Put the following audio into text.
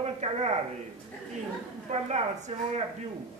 Cagare, non parlava, non si muoveva più.